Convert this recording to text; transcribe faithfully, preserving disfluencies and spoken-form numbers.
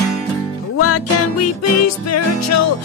Why can't we be spiritual?